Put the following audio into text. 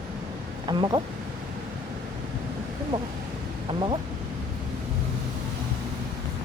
안 먹어? 좀 먹어. 안 먹어?